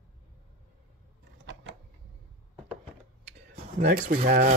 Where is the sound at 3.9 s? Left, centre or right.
Right.